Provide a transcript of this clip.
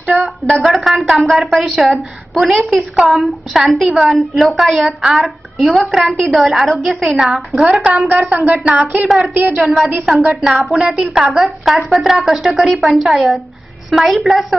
दगडखान कामगार परिषद, पुणे सिस्कॉम, शांतिवन, लोकायत, आर्क, युवक क्रांती दल, आरोग्य सेना, घर कामगार संघटना, अखिल भारतीय जनवादी संघटना, पुण्यातील कागद काचपत्रा कष्टकरी पंचायत, स्माईल प्लस.